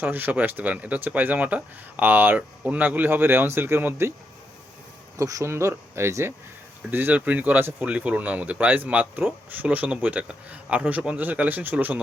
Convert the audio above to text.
সরাসরি শপে আসতে পারেন। এটা হচ্ছে পায়জামাটা, আর ওড়নাগুলি হবে রেয়ন সিল্কের মধ্যেই, খুব সুন্দর। এই যে ডিজিটাল প্রিন্ট করা আছে ফুললি ফুল ওড়নার মধ্যে। প্রাইস মাত্র 1690 টাকা। 1850-এর কালেকশন 1690।